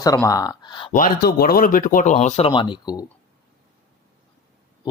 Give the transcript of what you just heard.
అవసరమా? వారితో గొడవలు పెట్టుకోవటం అవసరమా నీకు?